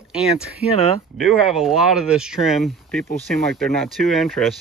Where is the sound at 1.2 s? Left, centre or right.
Centre.